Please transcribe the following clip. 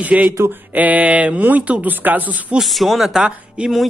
Jeito, muito dos casos funciona, tá? E muito